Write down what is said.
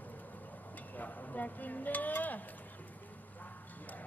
อยากกินเด้อ